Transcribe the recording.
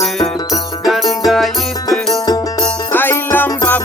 গান গাইতে আইলাম।